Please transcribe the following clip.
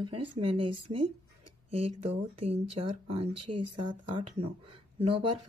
Friends मैंने इसमें 1 2 3 4 5 6 7 8 9 बार।